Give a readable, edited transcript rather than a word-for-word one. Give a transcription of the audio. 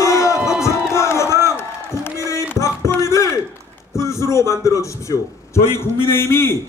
삼성과 여당 국민의힘 박범인을 군수로 만들어 주십시오. 저희 국민의힘이